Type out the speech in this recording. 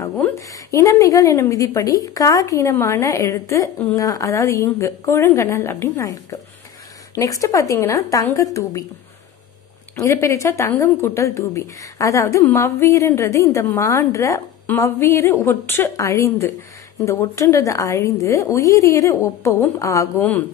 ஆகும். இனமிகள் எனும் விதிப்படி காக்கு இனமான எழுத்து அதாவது இங்கு கொழுங்கனல் அப்படின்னு ஆயிருக்கு. நெக்ஸ்ட் பாத்தீங்கன்னா தங்க தூபி. இதை பிரிச்சா தங்கம் கூட்டல் தூபி. அதாவது மவ்வீருன்றது இந்த மான்ற மவ்வீறு ஒற்று அழிந்து, இந்த ஒற்றுன்றது அழிந்து உயிரீறு ஒப்பவும் ஆகும்.